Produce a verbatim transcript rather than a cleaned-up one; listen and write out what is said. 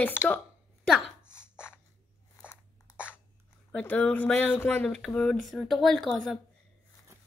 Questo, ta. Aspetta, ho sbagliato il comando perché avevo distrutto qualcosa.